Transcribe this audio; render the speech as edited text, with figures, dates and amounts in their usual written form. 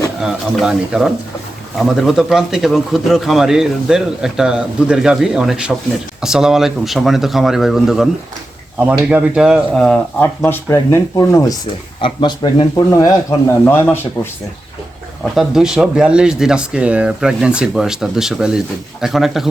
আমরা আনি, কারণ আমাদের মতো প্রান্তিক এবং ক্ষুদ্র খামারিদের একটা দুধের গাভী অনেক স্বপ্নের। আসসালামু আলাইকুম সম্মানিত খামারি ভাই বন্ধুগণ, আমার এই গাভীটা 8 মাস প্রেগনেন্ট পূর্ণ হয়েছে। 8 মাস প্রেগনেন্ট পূর্ণ হয়ে এখন 9 মাসে পড়ছে, অর্থাৎ 242 দিন আজকে প্রেগনেন্সির বয়স তার, 242 দিন। এখন একটা খুব